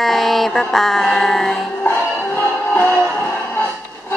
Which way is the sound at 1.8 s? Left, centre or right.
Left.